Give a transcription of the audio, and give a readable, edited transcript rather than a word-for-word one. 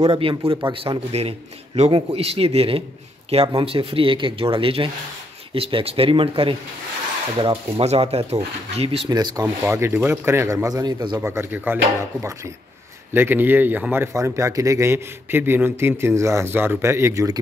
जोड़ा भी हम पूरे पाकिस्तान को दे रहे हैं, लोगों को इसलिए दे रहे हैं कि आप हमसे फ्री एक एक जोड़ा ले जाएं, इस पर एक्सपेरिमेंट करें। अगर आपको मज़ा आता है तो जी बिस्मिल्लाह इस काम को आगे डेवलप करें, अगर मज़ा नहीं तो ज़बह करके खा लें, आपको बख्शें। लेकिन ये हमारे फार्म पे आके ले गए हैं, फिर भी इन्होंने 3-3 हज़ार रुपये एक जोड़े की।